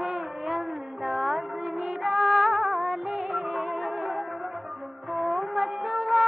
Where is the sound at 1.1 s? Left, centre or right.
Centre.